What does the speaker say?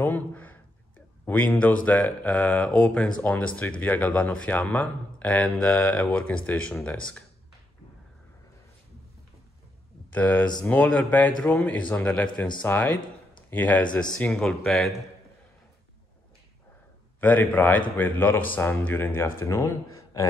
Room, windows that opens on the street via Galvano Fiamma, and a working station desk. The smaller bedroom is on the left hand side. It has a single bed, very bright with a lot of sun during the afternoon.